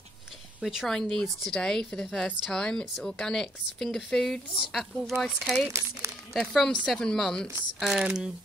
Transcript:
We're trying these today for the first time. It's Organix Finger Foods apple rice cakes. They're from 7 months.